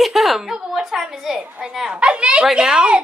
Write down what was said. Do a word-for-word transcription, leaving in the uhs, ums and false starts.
M No, but what time is it right now? I'm naked! Right now?